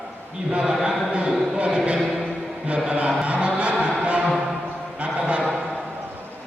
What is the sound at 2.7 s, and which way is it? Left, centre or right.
Speech, centre.